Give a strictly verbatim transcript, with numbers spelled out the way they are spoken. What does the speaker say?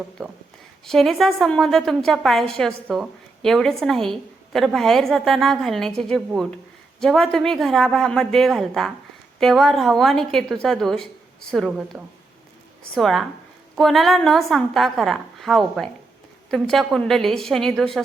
शकतो. शनीचा संबंध तुमच्या पायाशी असतो. एवढेच नाही तर बाहेर जाताना घालण्याचे जे बूट जेव्हा तुम्ही घरामध्ये घालता तेव्हा राहू आणि केतूचा दोष सुरू होतो. सोळा. कोणाला न सांगता करा हा उपाय. तुमच्या कुंडलीत शनिदोष.